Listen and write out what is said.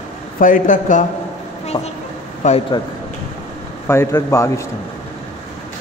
Fire ట్రక్కా? Fire truck బాగా ఇష్టం.